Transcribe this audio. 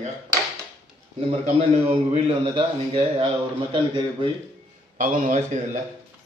இந்த மாதிரி கம்ப்ளைண்ட் உங்கள் வீட்டில் வந்தாக்கா நீங்கள் ஒரு மெக்கானிக் தேடி போய் பார்க்கணும் அவசியம் இல்லை.